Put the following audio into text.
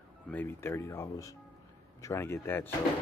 or maybe $30. Trying to get that, so.